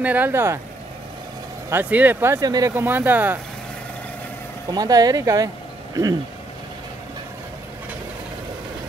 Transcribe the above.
Esmeralda. Así despacio, mire cómo anda Erika, ve.